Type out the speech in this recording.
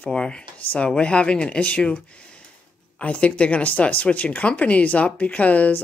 For. So we're having an issue. I think they're going to start switching companies up because